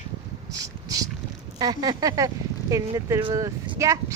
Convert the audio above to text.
Şşt, şşt. Elini tırmalasın. Gel.